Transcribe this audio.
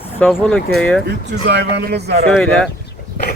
Sofulu köyü. 300 hayvanımız var. Şöyle.